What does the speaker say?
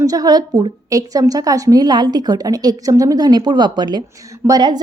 चमचा हळदपूड, 1 चमचा काश्मीरी लाल तिखट आणि 1 चमचा मी धनेपूड वापरले. बऱ्याच.